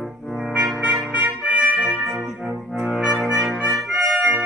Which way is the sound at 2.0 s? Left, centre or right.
Centre.